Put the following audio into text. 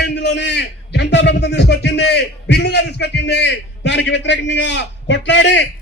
ఎనిమిదిలోనే జనతా ప్రభుత్వం తీసుకొచ్చింది, బిల్లుగా తీసుకొచ్చింది. దానికి వ్యతిరేకంగా కొట్లాడి.